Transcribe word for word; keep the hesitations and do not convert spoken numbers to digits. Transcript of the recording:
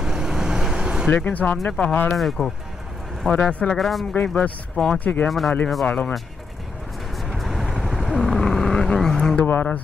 लेकिन सामने पहाड़ है देखो, और ऐसे लग रहा है हम कहीं बस पहुंच ही गए मनाली में पहाड़ों में। दोबारा।